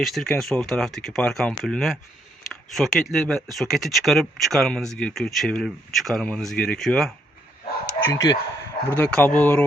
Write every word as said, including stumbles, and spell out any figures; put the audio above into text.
Değiştirirken sol taraftaki park ampulünü soketli soketi çıkarıp çıkarmanız gerekiyor. Çevirip çıkarmanız gerekiyor. Çünkü burada kablolar.